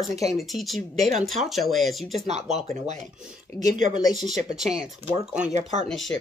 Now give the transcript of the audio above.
Person came to teach you. They done taught your ass. You just not walking away. Give your relationship a chance. Work on your partnership.